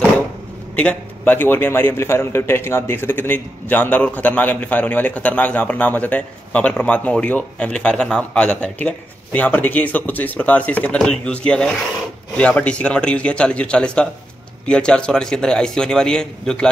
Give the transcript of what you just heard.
सकते हो, ठीक है। बाकी और भी हमारी एम्पलीफायर उनका टेस्टिंग आप देख सकते हो, कितनी जानदार और खतरनाक एम्पलीफायर होने वाले। खतरनाक जहाँ पर नाम आ जाता है वहाँ पर परमात्मा ऑडियो एम्पलीफायर का नाम आ जाता है, ठीक है। तो यहाँ पर देखिए इसका कुछ इस प्रकार से इसके अंदर जो यूज़ किया गया है, तो यहाँ पर DC converter use किया 40-040 का, TL 400 इसके अंदर IC होने वाली है जो क्लास।